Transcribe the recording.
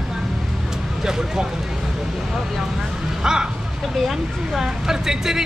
这无咧看讲。啊？都袂晓煮啊。啊，你这。